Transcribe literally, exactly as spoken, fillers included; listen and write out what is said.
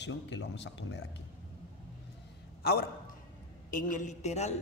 Que lo vamos a poner aquí. Ahora, en el literal.